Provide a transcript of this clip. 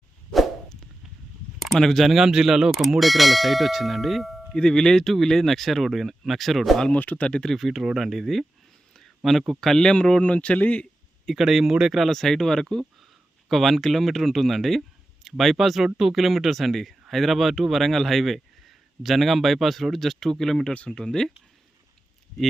మనకు జనగాం జిల్లాలో ఒక 3 ఎకరాల సైట్ వచ్చిందండి. ఇది village to village నక్ష road almost 33 feet road అండి. ఇది మనకు కళ్యాణ్ రోడ్ నుంచి ఇక్కడ ఈ 3 ఎకరాల సైట్ వరకు ఒక 1 కిలోమీటర్ ఉంటుందండి. Bypass road 2 kilometres అండి. Hyderabad to Warangal highway Jangaon bypass road just 2 kilometres ఉంటుంది. ఈ